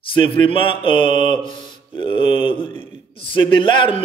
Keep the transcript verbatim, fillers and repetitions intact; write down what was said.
C'est vraiment, euh, euh, c'est des larmes.